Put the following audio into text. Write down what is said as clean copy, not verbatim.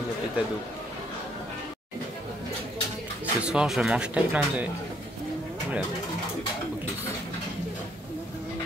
Il y a pétado. Ce soir, je mange thaïlandais. Oula. Ok.